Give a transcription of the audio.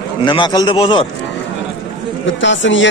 Nima qildi bozor? Bittasini.